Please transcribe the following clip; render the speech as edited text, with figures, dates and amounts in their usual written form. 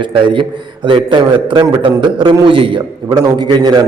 ആയിരിക്കും. അത് എത്രയും പെട്ടെന്ന് റിമൂവ് ചെയ്യുക. ഇവിടെ നോക്കിക്കഴിഞ്ഞാൽ.